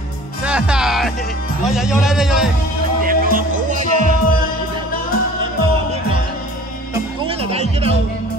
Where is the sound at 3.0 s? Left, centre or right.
Right.